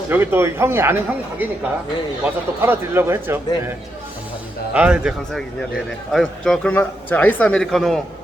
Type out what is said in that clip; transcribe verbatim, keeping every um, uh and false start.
여기 또 형이 아는 형 가게니까 예, 예. 와서 또 팔아드리려고 했죠. 네. 감사합니다. 아, 이제 감사하긴요. 네네. 아유, 저 그러면 저 아이스 아메리카노.